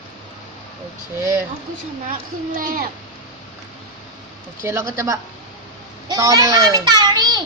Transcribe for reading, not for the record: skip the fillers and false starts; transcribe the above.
โอเค เอาก็ชนะครึ่งแรก โอเคเราก็จะมา ต่อเลย ไม่ตายแล้วนี่